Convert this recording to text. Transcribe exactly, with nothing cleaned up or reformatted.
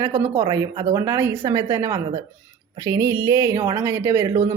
ഒന്ന് കുറയും. അതുകൊണ്ടാണ് ഈ സമയത്ത് തന്നെ വന്നത്. പക്ഷേ ഇനി ഇല്ലേ, ഇനി ഓണം കഴിഞ്ഞിട്ടേ വരുള്ളൂ എന്ന്.